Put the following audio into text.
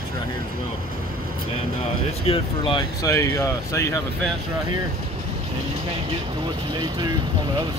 Right here as well. And it's good for, like, say you have a fence right here and you can't get to what you need to on the other